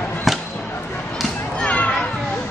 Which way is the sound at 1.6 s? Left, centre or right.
Left.